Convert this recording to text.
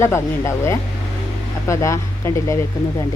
ഭംഗിയുണ്ടാവുമേ. അപ്പോൾ അതാ കണ്ടില്ലേ വെക്കുന്നത് കണ്ടില്ലേ.